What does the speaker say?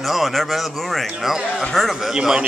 No, I've never been to the Boomerang. No, I've heard of it. You might.